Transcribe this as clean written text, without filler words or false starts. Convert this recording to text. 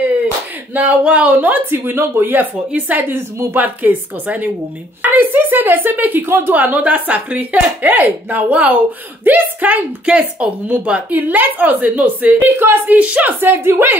Na wow, nothing we no go hear for inside this Mohbad case concerning Wunmi. And e see say they say make e come do another sacri. Hey, na wow, this kind case of Mohbad, e let us dey know say, because e sure say the way.